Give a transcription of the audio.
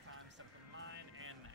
Time, set the mine and